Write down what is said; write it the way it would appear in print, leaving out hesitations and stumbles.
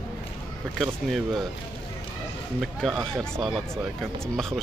فكرتني بمكة، آخر صلاة كانت تما. خرجت.